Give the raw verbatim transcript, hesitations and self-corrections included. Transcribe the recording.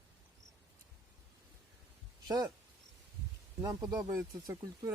Ще нам подобається ця культура.